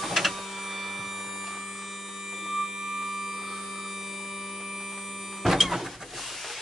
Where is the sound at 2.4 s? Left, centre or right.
Centre.